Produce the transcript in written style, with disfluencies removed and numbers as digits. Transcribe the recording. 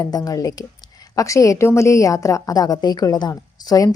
ബന്ധങ്ങളിലേക്ക്. പക്ഷേ ഏറ്റവും വലിയ യാത്ര അത് അകത്തേക്കുള്ളതാണ്. സ്വയം.